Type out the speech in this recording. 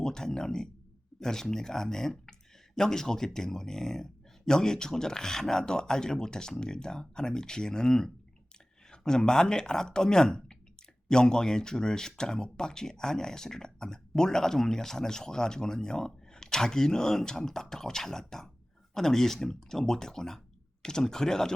못했느니 그렇습니까? 아멘. 영이 죽었기 때문에 영이 죽은 자를 하나도 알지를 못했습니다. 하나님의 지혜는. 그래서 만일 알았다면 영광의 주를 십자가 못 박지 아니하였으리라. 아멘. 몰라가지고 뭡니까? 사람이 속아가지고는요. 자기는 참 딱딱하고 잘났다. 그다음에 예수님은 좀 못됐구나. 그래서 그래가지고.